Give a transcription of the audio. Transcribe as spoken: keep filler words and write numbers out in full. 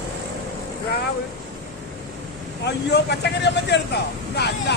സ്രാവ്. അയ്യോ, പച്ചക്കറി അമ്മച്ചി എടുത്തോ? അല്ല.